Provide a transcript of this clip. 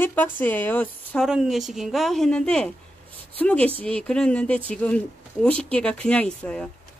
세 박스예요. 30개씩인가 했는데 20개씩 그랬는데 지금 50개가 그냥 있어요.